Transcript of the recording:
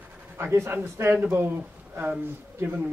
I guess understandable given.